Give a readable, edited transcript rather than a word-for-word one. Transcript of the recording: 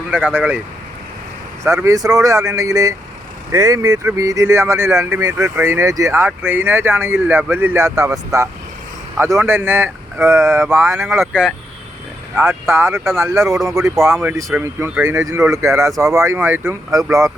കഥകളെ. Service road പറഞ്ഞിട്ടുണ്ടെങ്കിൽ 7 metre വീതിയിൽ, ഞാൻ പറഞ്ഞില്ല, 2 മീറ്റർ ഡ്രെയിനേജ്. ആ ഡ്രെയിനേജ് ആണെങ്കിൽ ലെവലില്ലാത്ത അവസ്ഥ. അതുകൊണ്ട് തന്നെ വാഹനങ്ങളൊക്കെ ആ ടാറിട്ട നല്ല റോഡും കൂടി പോകാൻ വേണ്ടി ശ്രമിക്കും. ഡ്രെയിനേജിന്റെ ഉള്ളിൽ കയറാൻ സ്വാഭാവികമായിട്ടും അത് ബ്ലോക്ക്.